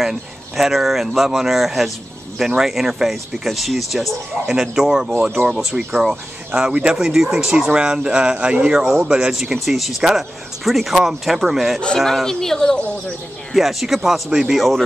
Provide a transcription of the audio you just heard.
And pet her and love on her has been right in her face because she's just an adorable, adorable, sweet girl. We definitely do think she's around a year old, but as you can see, she's got a pretty calm temperament. She might even be a little older than that. Yeah, she could possibly be older.